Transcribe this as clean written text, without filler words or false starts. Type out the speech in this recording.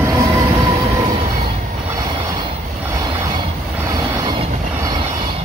(no speech)